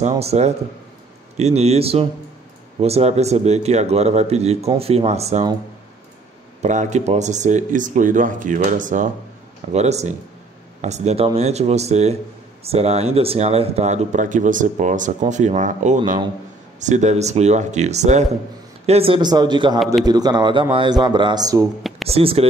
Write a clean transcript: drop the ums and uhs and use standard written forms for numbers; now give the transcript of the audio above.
Certo? E nisso você vai perceber que agora vai pedir confirmação para que possa ser excluído o arquivo. Olha só, agora sim. Acidentalmente você será ainda assim alertado para que você possa confirmar ou não se deve excluir o arquivo, certo? E é isso aí, pessoal, dica rápida aqui do canal H+. Um abraço, se inscreva.